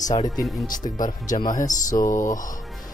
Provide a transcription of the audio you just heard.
3.5 inch तक बर्फ़ जमा है। सो।